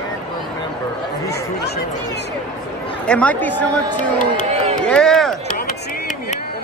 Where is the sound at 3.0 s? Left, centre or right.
Centre.